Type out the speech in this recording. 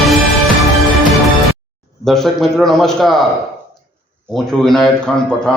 દર્શક મિત્રો, નમસ્કાર. હું છું વિનાયત ખાન પઠાણ.